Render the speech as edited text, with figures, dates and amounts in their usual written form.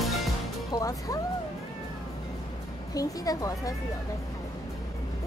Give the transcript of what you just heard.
火车，平溪的火车是有在开的。